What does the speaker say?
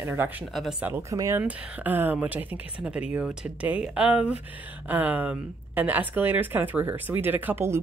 Introduction of a settle command, which I think I sent a video today of, and the escalators kind of threw her. So we did a couple loop.